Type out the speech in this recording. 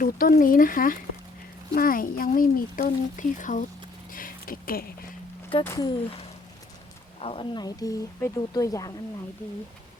ดูต้นนี้นะคะ ไม่ยังไม่มีต้นที่เขา แก่ๆ ก็คือ เอาอันไหนดี ไปดูตัวอย่างอันไหนดี